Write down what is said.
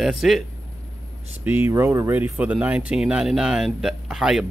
That's it. Speedroider ready for the 1999 Hayabusa.